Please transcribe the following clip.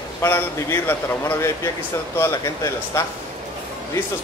Para vivir la Tarahumara VIP. Aquí está toda la gente del staff, listos.